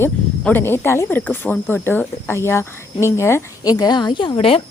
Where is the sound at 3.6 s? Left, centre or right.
Left.